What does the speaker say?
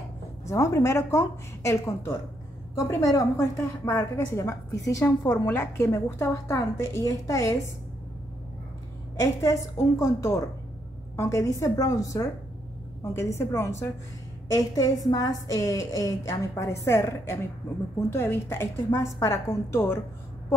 Empezamos primero con el contorno. Primero vamos con esta marca que se llama Physicians Formula, que me gusta bastante, y este es un contorno. Aunque dice bronzer, este es más, a mi parecer, a mi punto de vista, este es más para contour.